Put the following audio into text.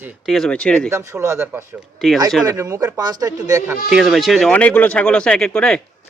ঠিক আছে ভাই, ছেড়ে দিই। একদম 16,500। ঠিক আছে, ছেড়ে দেন। মুখের পাঁচটা একটু দেখান। ঠিক আছে ভাই, ছেড়ে দিই। অনেকগুলো ছাগল আছে, এক এক করে।